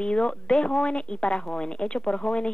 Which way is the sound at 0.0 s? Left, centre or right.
Left.